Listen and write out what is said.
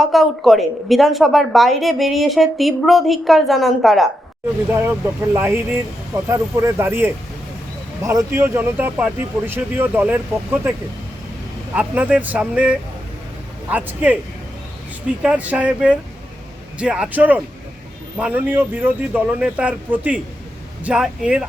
Walkout করেন। বিধানসভার বাইরে বেরিয়ে এসে তীব্র ধিক্কার জানান তারা। বিধায়ক ডক্টর লাহিড়ীর কথার উপরে দাঁড়িয়ে ভারতীয় জনতা পার্টি পরিষদীয় দলের পক্ষ থেকে আপনাদের সামনে আজকে স্পিকার সাহেবের যে আচরণ মাননীয় বিরোধী দলনেতার প্রতি, যা এর